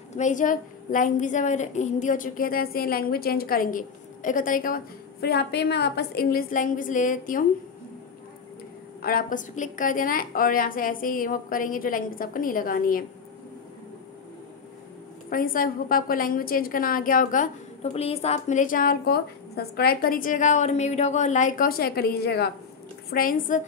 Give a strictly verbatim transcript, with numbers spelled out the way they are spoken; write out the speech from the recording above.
तो मेरी जो लैंग्वेज है वो हिंदी हो चुकी है, तो ऐसे लैंग्वेज चेंज करेंगे एक तरीका। फिर यहाँ पे मैं वापस इंग्लिश लैंग्वेज ले लेती हूँ और आपको उस पर क्लिक कर देना है और यहाँ से ऐसे ही रिमूव करेंगे जो लैंग्वेज आपको नहीं लगानी है। Friends, I hope आपको लैंग्वेज चेंज करना आ गया होगा। तो प्लीज़ आप मेरे चैनल को सब्सक्राइब कर लीजिएगा और मेरे वीडियो को लाइक और शेयर कर लीजिएगा। फ्रेंड्स।